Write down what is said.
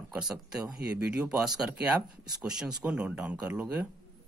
कर सकते हो। ये वीडियो पॉज करके आप इस क्वेश्चंस को नोट डाउन कर लोगे।